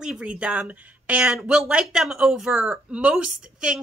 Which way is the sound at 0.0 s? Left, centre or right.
Centre.